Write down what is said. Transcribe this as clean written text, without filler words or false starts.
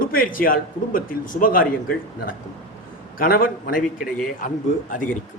குருப்பெயர்ச்சியால் குடும்பத்தில் சுபகாரியங்கள் நடக்கும். கணவன் மனைவிக்கிடையே அன்பு அதிகரிக்கும்.